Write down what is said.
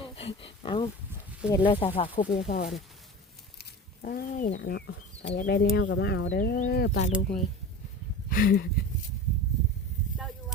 เอาเห็นรอยสายฝาคุบเนี่ยพอนะ ไปนะเนาะไปอยากได้แนวก็มาเอาเด้อปลาลุงเลย เจ้าอยู่